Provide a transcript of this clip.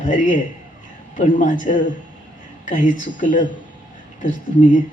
आभारी आहे, पण माझं काही चुकलं तर तुम्ही.